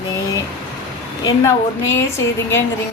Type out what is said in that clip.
என்ன ஒன்றே செய்தீங்கிறீங்க.